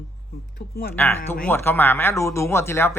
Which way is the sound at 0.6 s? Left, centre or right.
Left.